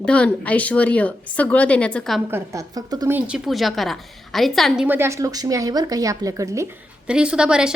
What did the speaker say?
धन, ऐश्वर सगळं देण्याचं काम करतात. फक्त तुम्ही यांची पूजा करा. आणि चांदीमध्ये अष्टलक्ष्मी आहे बरं का ही आपल्याकडली. तर ही सुद्धा बऱ्याचशा.